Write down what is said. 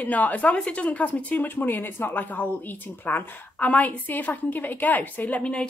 Not, as long as it doesn't cost me too much money and it's not like a whole eating plan, I might see if I can give it a go. So let me know.